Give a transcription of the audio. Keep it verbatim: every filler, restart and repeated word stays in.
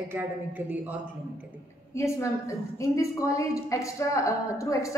Academically or clinically? Yes, ma'am. In this college, extra uh, through extra.